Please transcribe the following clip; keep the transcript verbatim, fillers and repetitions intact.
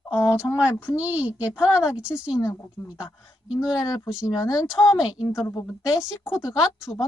어, 정말 분위기 있게 편안하게 칠 수 있는 곡입니다. 이 노래를 보시면은 처음에 인트로 부분 때 C 코드가 두 번.